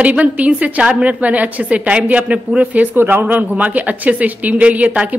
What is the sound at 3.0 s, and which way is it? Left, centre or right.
Speech, right.